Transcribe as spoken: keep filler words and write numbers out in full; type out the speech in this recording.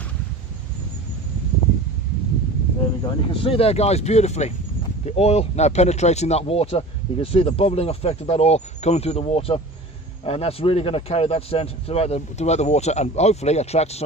There we go. And you can see there, guys, beautifully, the oil now penetrating that water. You can see the bubbling effect of that oil coming through the water, and that's really gonna carry that scent throughout the, throughout the water and hopefully attract some.